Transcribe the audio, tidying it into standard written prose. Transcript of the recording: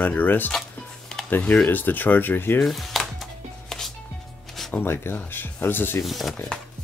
Around your wrist. Then here is the charger here. Oh my gosh, how does this even, okay.